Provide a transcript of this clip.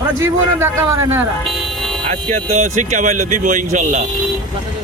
ওরা জীবনে ধাক্কা মারে না এরা। আজকে তো শিক্ষা পাইলো, দিব ইনশাল্লাহ।